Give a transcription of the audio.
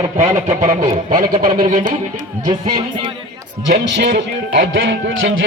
പാലക്കപ്പറമ്പിന് വേണ്ടി ജസീം, ജംഷീർ, അതുൽ.